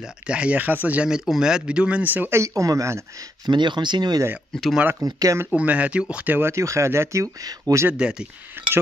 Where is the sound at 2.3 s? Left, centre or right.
Right.